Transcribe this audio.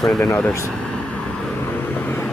Friend and others.